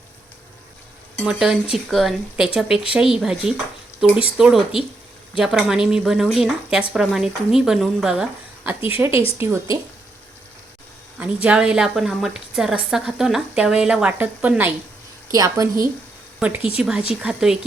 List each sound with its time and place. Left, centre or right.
1.2 s a woman's voice: centre
9.0 s a woman's voice: right
11.2 s a woman's voice: centre
14.1 s a woman's voice: right
15.4 s a woman's voice: right
16.4 s a woman's voice: right
16.7 s a woman's voice: centre